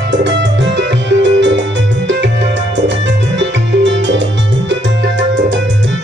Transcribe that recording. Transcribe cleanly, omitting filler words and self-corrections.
(no speech)